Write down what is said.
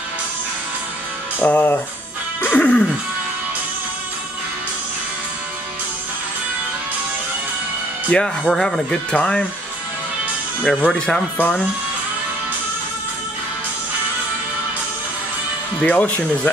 Yeah, we're having a good time. Everybody's having fun. The ocean is